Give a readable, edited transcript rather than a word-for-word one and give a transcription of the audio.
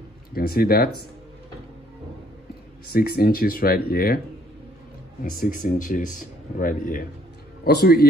You can see that 6 inches right here and 6 inches right here. Also